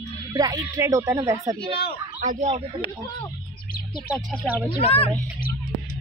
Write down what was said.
Bright red होता है ना, वैसा भी है। आगे आओगे तो देखो कितना अच्छा फ्लावर खिला पड़ा है।